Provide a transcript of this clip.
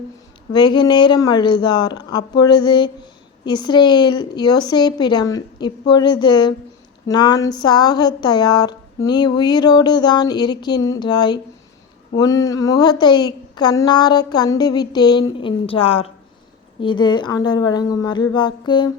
வெகுநேரம் அழுதார். அப்பொழுது இஸ்ரயேல் யோசேப்பிடம், இப்பொழுது நான் சாகத் தயார். நீ உயிரோடு தான் இருக்கின்றாய். உன் முகத்தைக் கண்ணாரக் கண்டுவிட்டேன் என்றார். இது ஆண்டவர் வழங்கும் அருள்வாக்கு.